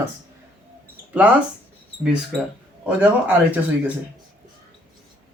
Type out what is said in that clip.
Plus B square. ও দেখো, RHS হয়ে গেছে।